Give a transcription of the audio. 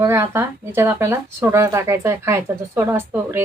बघा आता याच्यात आपल्याला सोडा टाकायचा आहे, खायचा जो सोडा असतो.